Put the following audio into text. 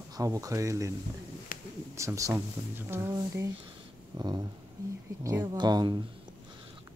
ເຮົາບໍ່ເຄີຍຫຼິ້ນ Samsung ຕົວນີ້. ເອີ ເດ້. ອໍ ມີ picture ບໍ່? ກ້ອງ.